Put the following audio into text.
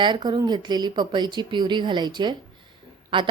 तयार करून घेतलेली पपईची प्युरी घालायची आहे. आता.